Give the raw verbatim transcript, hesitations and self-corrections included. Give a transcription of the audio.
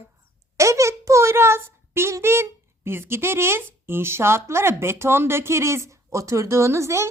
Evet Poyraz, bildin. Biz gideriz, inşaatlara beton dökeriz. Oturduğunuz ev